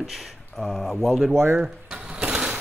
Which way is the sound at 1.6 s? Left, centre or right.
Centre.